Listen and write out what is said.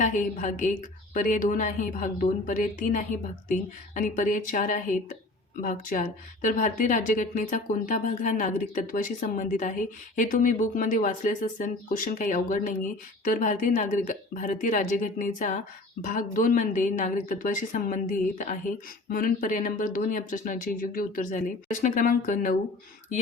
आहे भाग 1, पर्याय 2 आहे भाग 2, पर्याय 3 आहे भाग 3 आणि पर्याय 4 आहेत भाग 4. तर भारतीय राज्यघटनेचा कोणता भाग हा नागरिक तत्वाशी संबंधित आहे? हे तुम्ही बुकमध्ये वाचलेच असेल, क्वेश्चन काही अवघड नाही आहे. तर भारतीय राज्यघटनेचा भाग 2मध्ये नागरिकत्वाशी संबंधित आहे, म्हणून पर्याय नंबर 2 या प्रश्नाचे योग्य उत्तर झाले. प्रश्न क्रमांक 9.